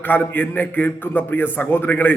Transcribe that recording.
കാലം എന്നെ കേൾക്കുന്ന പ്രിയ സഹോദരങ്ങളെ,